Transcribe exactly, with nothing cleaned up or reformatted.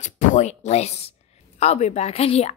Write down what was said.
It's pointless. I'll be back. I need.